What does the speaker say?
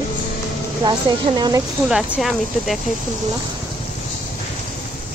Plus এখানে অনেক ফুল আছে, আমি একটু দেখাই ফুলগুলো।